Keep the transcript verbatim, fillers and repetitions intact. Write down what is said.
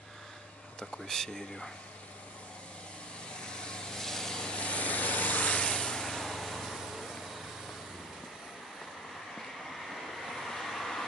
Такую серию.